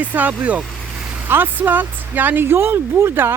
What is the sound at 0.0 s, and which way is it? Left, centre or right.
Speech, right.